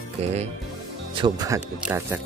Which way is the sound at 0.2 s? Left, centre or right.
Right.